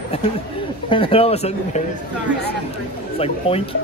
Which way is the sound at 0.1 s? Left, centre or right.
Left.